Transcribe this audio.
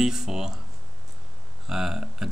D4, a